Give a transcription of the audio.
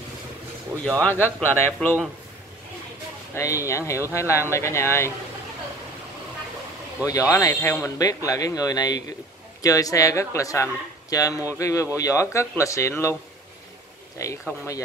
Bộ vỏ rất là đẹp luôn. Đây nhãn hiệu Thái Lan đây cả nhà ơi. Bộ vỏ này theo mình biết là cái người này chơi xe rất là sành, chơi mua cái bộ vỏ rất là xịn luôn, chạy không bao giờ.